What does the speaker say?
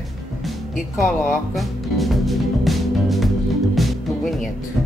E coloca o bonito.